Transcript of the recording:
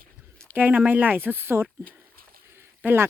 แกงหน่อไม้ไล่สดๆ ไปลัก